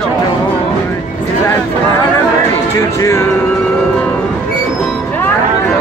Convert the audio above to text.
Choo-choo.